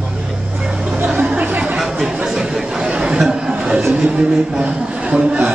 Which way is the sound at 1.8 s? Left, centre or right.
Centre.